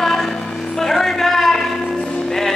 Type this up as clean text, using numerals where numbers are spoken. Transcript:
But hurry back! Man.